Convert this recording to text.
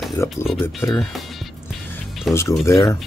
Light it up a little bit better. Those go there.